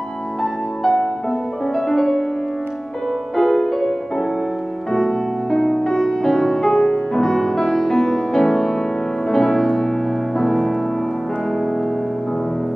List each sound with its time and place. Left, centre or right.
0.4 s music: centre
3.3 s music: centre
4.9 s music: centre